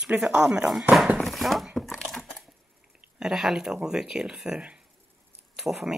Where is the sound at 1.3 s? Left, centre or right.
Centre.